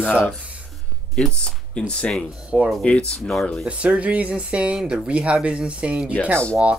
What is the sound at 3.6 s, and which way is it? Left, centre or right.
Speech, centre.